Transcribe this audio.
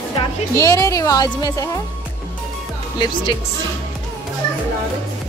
ये रे रिवाज में से है लिपस्टिक्स।